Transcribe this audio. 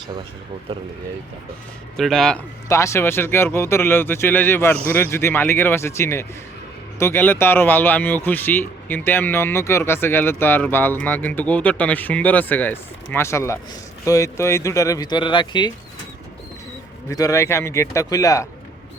আশেপাশের কবুতর হলে। তো এটা তো আশেপাশের কেউ কবুতর হলেও তো চলে যাবে, আর দূরের যদি মালিকের বাসা চিনে তো গেলে তো আরও ভালো, আমিও খুশি। কিন্তু এমনি অন্য কেউর কাছে গেলে তো আর ভালো না। কিন্তু কবুতরটা অনেক সুন্দর আছে গাইস, মাশাল্লাহ। তো এই দুটারে ভিতরে রাখি, ভিতরে রেখে আমি গেটটা খুলা।